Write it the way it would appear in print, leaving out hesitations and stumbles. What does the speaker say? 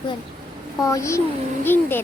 พื่อน พอยิ่งเด็ด